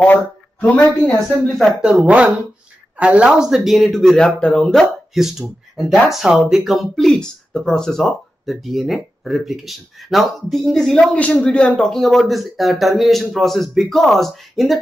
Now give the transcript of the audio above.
Or chromatin assembly factor 1 allows the DNA to be wrapped around the histone, and that's how they completes the process of the DNA replication. Now, in this elongation video, I'm talking about this termination process because in the